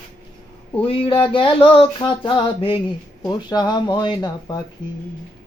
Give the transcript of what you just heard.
উইড়া গেল খাঁচা ভেঙে পোষা ময়না পাখি।